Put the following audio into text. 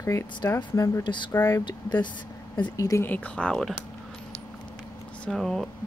Create staff member described this as eating a cloud. So